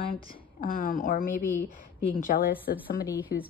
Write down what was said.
Or maybe being jealous of somebody who's